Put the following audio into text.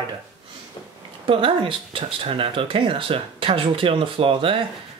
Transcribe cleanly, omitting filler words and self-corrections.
But I think it's turned out okay. That's a casualty on the floor there.